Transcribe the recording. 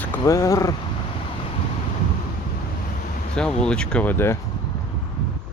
Сквер. Ця вуличка веде.